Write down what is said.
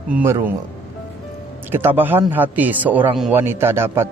Merungut. Ketabahan hati seorang wanita dapat